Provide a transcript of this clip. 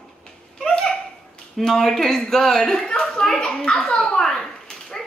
What is it? No, it tastes good. We're going for the apple one.